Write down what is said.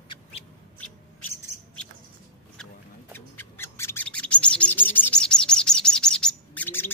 Warna itu.